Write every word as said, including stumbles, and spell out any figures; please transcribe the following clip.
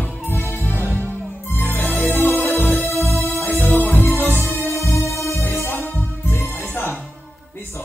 A ver, mírenme, ahí están los boletos, ve. Ahí están los boletitos. Ahí están, sí, ahí está. Listo.